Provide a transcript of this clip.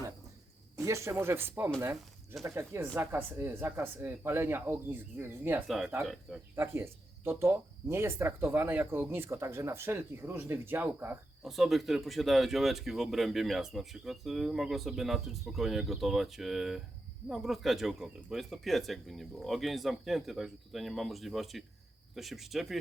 I jeszcze może wspomnę, że tak jak jest zakaz palenia ognisk w miastach, tak? Tak. Tak jest. To nie jest traktowane jako ognisko, także na wszelkich różnych działkach. Osoby, które posiadają działeczki w obrębie miast na przykład, mogą sobie na tym spokojnie gotować na ogródkach działkowych, bo jest to piec, jakby nie było. Ogień jest zamknięty, także tutaj nie ma możliwości, ktoś się przyczepi.